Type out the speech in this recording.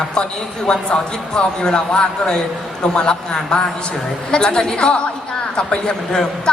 ตอนนี้คือวันเสาร์อาทิตย์พอมีเวลาว่างก็เลยลงมารับงานบ้างเฉยๆ แล้ว หลังจากนี้ก็ ที่ไหนต่ออีกอะ กลับไปเรียนเหมือนเดิม